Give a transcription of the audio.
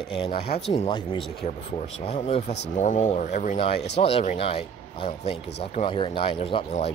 And I have seen live music here before, so I don't know if that's normal or every night. It's not every night, I don't think, because I've come out here at night and there's not been live